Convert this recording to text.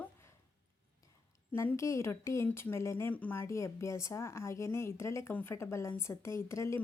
ನನಗೆ ಈ ರೊಟ್ಟಿ ಹೆಂಚು ಮೇಲೇ ಮಾಡಿ ಅಭ್ಯಾಸ, ಹಾಗೆಯೇ ಇದರಲ್ಲೇ ಕಂಫರ್ಟಬಲ್ ಅನಿಸುತ್ತೆ. ಇದರಲ್ಲಿ.